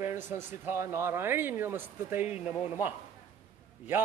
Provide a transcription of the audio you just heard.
संस्थिता नारायणी नमस्तुते नमो नमः। या।